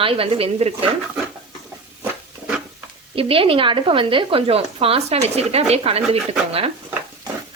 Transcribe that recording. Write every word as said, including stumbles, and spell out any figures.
காய் வந்து வெந்திருக்கு. இப்படியே நீங்கள் அடுப்பை வந்து கொஞ்சம் ஃபாஸ்ட்டாக வச்சுக்கிட்டு அப்படியே கலந்து விட்டுக்கோங்க.